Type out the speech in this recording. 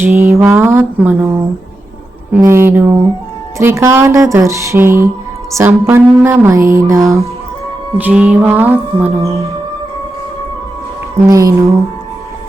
జీవాత్మను. నేను త్రికాలదర్శి సంపన్నమైన జీవాత్మను. నేను.